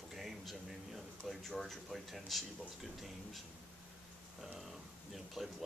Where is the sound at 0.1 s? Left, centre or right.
Centre.